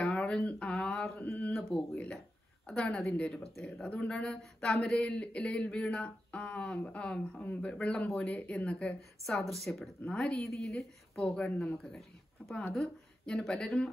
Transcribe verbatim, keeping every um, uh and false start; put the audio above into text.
ആഴ ആർന്ന് പോകുകയില്ല. അതാണ് അതിന്റെ ഒരു പ്രത്യേകത. അതുകൊണ്ടാണ് താമരയിൽ ഇലയിൽ വീണ വെള്ളം പോലെ എന്നൊക്കെ സാദൃശ്യപ്പെടുത്തുന്നത്. ആ രീതിയിൽ പോകാൻ നമുക്ക് കഴിയും. അപ്പോൾ അത് ഞാൻ പലരും.